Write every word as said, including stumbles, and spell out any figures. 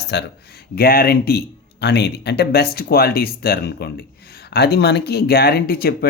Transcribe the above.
Guarantee అనేది అంటే best quality ఇస్తారు అనుకోండి, అది మనకి గ్యారంటీ చెప్పే.